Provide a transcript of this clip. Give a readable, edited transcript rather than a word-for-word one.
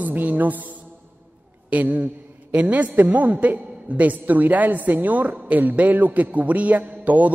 Vinos. En este monte destruirá el Señor el velo que cubría todo.